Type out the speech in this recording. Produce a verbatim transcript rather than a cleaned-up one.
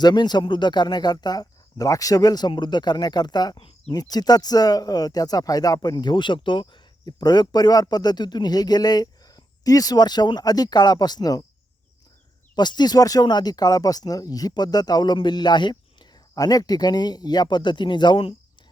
जमीन समृद्ध करण्याकरता, द्राक्षवेल समृद्ध करण्याकरता निश्चितच अ, त्याचा फायदा आपण घेऊ शकतो. प्रयोग परिवार पद्धतीतून हे गेले तीस वर्षाहून अधिक काळापासनं, पस्तीस वर्षाहून अधिक काळापासनं ही पद्धत अवलंबलेली आहे. अनेक ठिकाणी या पद्धतीने जाऊन.